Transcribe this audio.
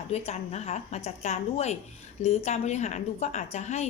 ด้วยกันนะคะ มาจัดการด้วย หรือการบริหารดูก็อาจจะให้